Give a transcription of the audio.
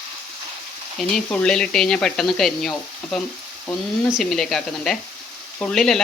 ഇനി ഫുള്ളിലിട്ട് കഴിഞ്ഞാൽ പെട്ടെന്ന് കരിഞ്ഞു പോകും. അപ്പം ഒന്ന് സിമ്മിലേക്ക് ആക്കുന്നുണ്ടേ. ഫുള്ളിലല്ല.